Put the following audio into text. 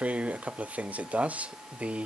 Through a couple of things it does. The